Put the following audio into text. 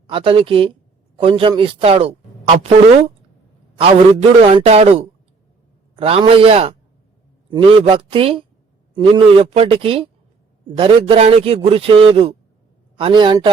అతనికి కొంచెం ఇస్తాడు. అప్పుడు ఆ వృద్ధుడు అంటాడు, రామయ్య, నీ భక్తి నిన్ను ఎప్పటికీ దరిద్రానికి గురి చేయదు అని అంటాడు.